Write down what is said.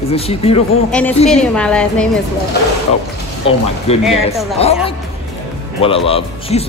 Isn't she beautiful? And it's fitting, my last name is Love. Oh, oh my goodness. Erica Love. Oh my, what a love. She's